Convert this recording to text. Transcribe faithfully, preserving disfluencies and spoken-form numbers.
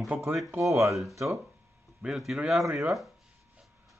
Un poco de cobalto. Veo el tiro ahí arriba.